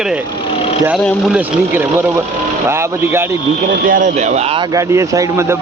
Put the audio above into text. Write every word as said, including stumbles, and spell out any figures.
ત્યારે એમ્બ્યુલન્સ નીકળે, બરોબર. આ બધી ગાડી નીકળે ત્યારે જ. હવે આ ગાડી એ સાઈડમાં.